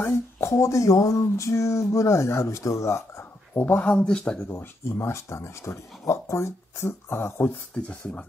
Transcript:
最高で40ぐらいある人が、おばはんでしたけど、いましたね、一人。あ、こいつ、あ、こいつって言っちゃすいません。